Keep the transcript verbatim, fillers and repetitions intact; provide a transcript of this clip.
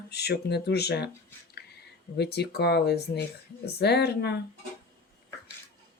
Щоб не дуже витікали з них зерна.